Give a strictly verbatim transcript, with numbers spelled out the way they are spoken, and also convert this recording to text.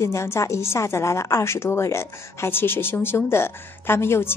娘家一下子来了二十多个人，还气势汹汹的。他们又。